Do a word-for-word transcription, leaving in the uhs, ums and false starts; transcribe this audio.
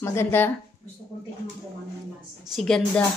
Maganda. Gusto kong tikman kung ano ang lasa. Si Ganda.